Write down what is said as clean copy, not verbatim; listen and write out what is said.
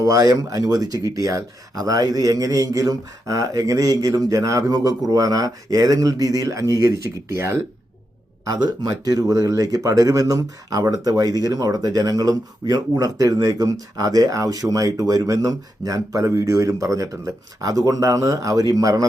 സമവായം അനുവദിച്ച് കിട്ടിയാൽ, അതായത് എങ്ങനെയെങ്കിലും ജനാഭിമുഖ കുർബാന ഏതെങ്കിലും രീതിയിൽ അംഗീകരിച്ച് കിട്ടിയാൽ അത് മറ്റു രൂപതകളിലേക്ക് പടരുമെന്നും അവിടുത്തെ വൈദികരും അവിടുത്തെ ജനങ്ങളും ഉണർത്തെഴുന്നേക്കും അതേ ആവശ്യവുമായിട്ട് വരുമെന്നും ഞാൻ പല വീഡിയോയിലും പറഞ്ഞിട്ടുണ്ട്. അതുകൊണ്ടാണ് അവർ ഈ മരണ